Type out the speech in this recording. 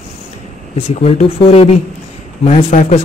Is equal to 4ab। -5 का।